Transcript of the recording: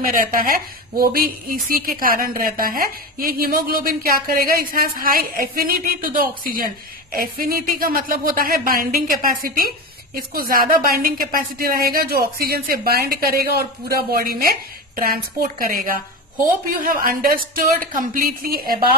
में रहता है, वो भी इसी के कारण रहता है। ये हीमोग्लोबिन क्या करेगा, it has high affinity to the oxygen. Affinity का मतलब होता है बाइंडिंग कैपेसिटी। इसको ज्यादा बाइंडिंग कैपेसिटी रहेगा जो ऑक्सीजन से बाइंड करेगा और पूरा बॉडी में ट्रांसपोर्ट करेगा। Hope you have understood completely about।